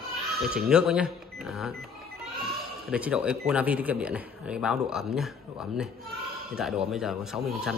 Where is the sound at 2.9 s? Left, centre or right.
Centre.